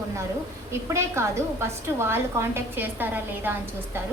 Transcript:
ఉన్నారు. ఇప్పుడే కాదు, ఫస్ట్ వాళ్ళు కాంటాక్ట్ చేస్తారా లేదా అని చూస్తారు.